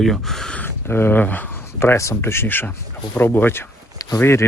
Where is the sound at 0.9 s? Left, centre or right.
Left.